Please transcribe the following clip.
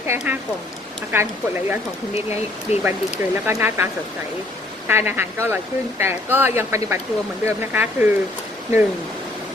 แค่5กล่องอาการของกรดไหลย้อนของคุณนิดนี้ดีวันดีคืนแล้วก็หน้าตาสดใส ทานอาหารก็อร่อยขึ้น แต่ก็ยังปฏิบัติตัวเหมือนเดิมนะคะ คือ1